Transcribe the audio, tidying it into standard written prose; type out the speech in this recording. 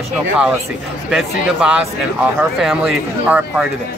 Policy. Betsy DeVos and all her family are a part of it.